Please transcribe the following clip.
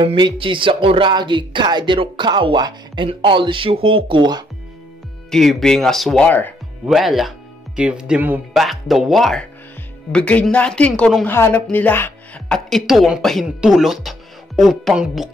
Michi Sakuragi, Kaede Rukawa, and all the Shohoku giving us war. Well, give them back the war. Bigay natin kung anong hanap nila at ito ang pahintulot upang